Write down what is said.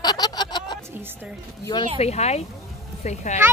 It's Easter. You want to say hi? Say hi.